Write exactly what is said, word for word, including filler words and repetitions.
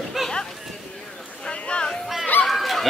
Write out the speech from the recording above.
Yep. There it goes.